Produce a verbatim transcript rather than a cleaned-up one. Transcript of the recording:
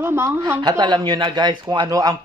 Maanghang At alam nyo na guys kung ano ang